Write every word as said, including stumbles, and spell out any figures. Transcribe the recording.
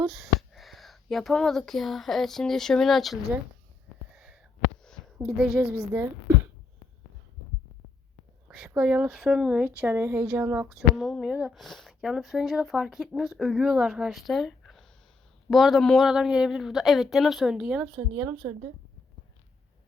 Yapamadık ya. Evet, şimdi şömine açılacak. Gideceğiz biz de. Işıklar yanıp sönmüyor hiç, yani heyecanlı aksiyon olmuyor da. Yanıp sönünce de fark etmiyoruz. Ölüyorlar arkadaşlar. Bu arada mor adam gelebilir burada. Evet, yanıp söndü, yanıp söndü, yanıp söndü.